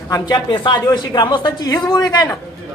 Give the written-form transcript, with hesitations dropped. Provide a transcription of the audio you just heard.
आमच्या पेसा आदिवासी ग्रामस्थांची हीच भूमिका आहे ना.